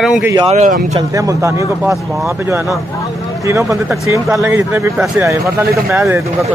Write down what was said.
रहा हूँ कि यार हम चलते हैं मुल्तानियों के पास, वहाँ पे जो है ना तीनों बंदे तकसीम कर लेंगे जितने भी पैसे आए, वरना नहीं तो मैं दे दूंगा।